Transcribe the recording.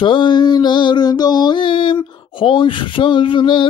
Söyler daim hoş sözler.